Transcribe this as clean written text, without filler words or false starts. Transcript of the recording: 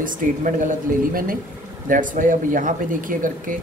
Statement गलत ले ली मैंने, that's why. अब यहाँ पे देखिए करके।